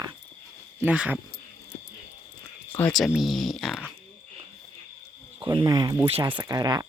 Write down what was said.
นะครับ ก็จะมี คนมาบูชาสักการะ